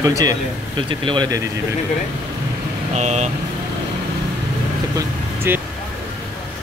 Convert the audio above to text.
कुलचे, कुलचे तिले वाले दे दीजिए। बिल्कुल। कुलचे।